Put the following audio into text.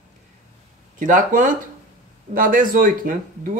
Que dá quanto? Dá 18, né?